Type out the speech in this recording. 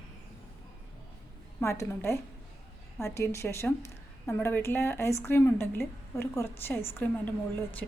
മാറ്റുന്നുണ്ടേ. മാറ്റിയതിന് ശേഷം നമ്മുടെ വീട്ടിലെ ഐസ്ക്രീം ഉണ്ടെങ്കിൽ ഒരു കുറച്ച് ഐസ്ക്രീം അതിന്റെ മുകളിൽ വെച്ചിട്ട്.